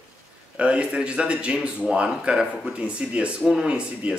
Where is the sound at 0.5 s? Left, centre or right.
Right.